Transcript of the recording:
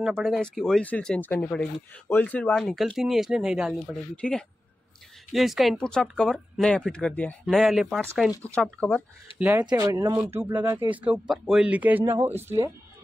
करना पड़ेगा, इसकी oil seal change करनी पड़ेगी। ऑयल सील बाहर निकलती नहीं है इसलिए नहीं डालनी पड़ेगी, ठीक है। ये इसका input shaft cover नया फिट कर दिया है, नया ले पार्ट्स का input shaft cover लाए थे और एल्यूमिनियम ट्यूब लगा के इसके ऊपर ऑयल लीकेज ना हो इसलिए।